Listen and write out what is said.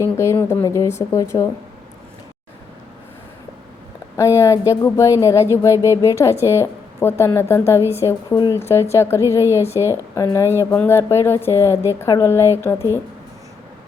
કર્યું, તમે જોઈ શકો છો. અહીંયા જગુભાઈ ને રાજુભાઈ બે બેઠા છે, પોતાના ધંધા વિશે ફૂલ ચર્ચા કરી રહ્યા છે. અને અહીંયા ભંગાર પડ્યો છે, દેખાડવા લાયક નથી.